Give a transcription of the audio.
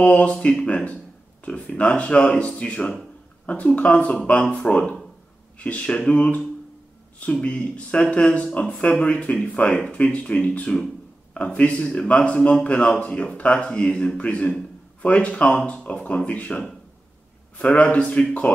False statement to a financial institution and two counts of bank fraud. She is scheduled to be sentenced on February 25, 2022, and faces a maximum penalty of 30 years in prison for each count of conviction. Federal District Court.